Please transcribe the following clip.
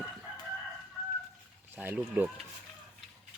สายลูกดก